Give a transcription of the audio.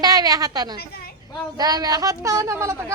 डाव्या हातानं, डाव्या हातानं मला तर.